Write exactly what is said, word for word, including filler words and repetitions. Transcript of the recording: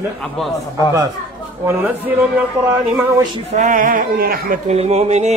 عباس. عباس. وننزل من القرآن ما هو شفاء ورحمة للمؤمنين.